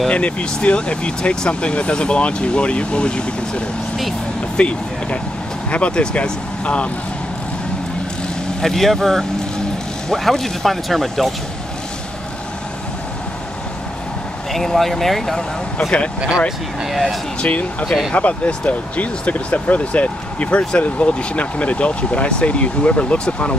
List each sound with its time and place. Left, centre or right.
0.1 s speech: left
8.5 s speech: centre
14.5 s speech: centre
16.2 s speech: centre
16.4 s speech: centre
17.4 s speech: left